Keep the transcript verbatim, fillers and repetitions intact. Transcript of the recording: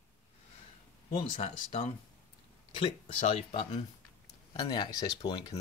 Once that's done, click the save button and the access point can